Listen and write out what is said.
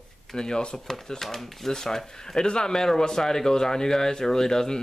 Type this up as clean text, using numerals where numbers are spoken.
And then you also put this on this side. It does not matter what side it goes on, you guys. It really doesn't.